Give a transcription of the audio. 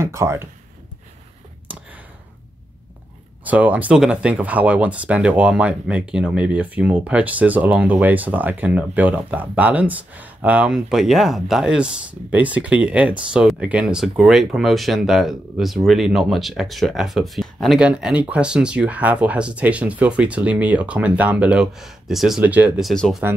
Card. So I'm still going to think of how I want to spend it, or I might make, maybe a few more purchases along the way so that I can build up that balance. But yeah, that is basically it. So again, it's a great promotion that there's really not much extra effort for you. And again, any questions you have or hesitations, feel free to leave me a comment down below. This is legit, this is authentic.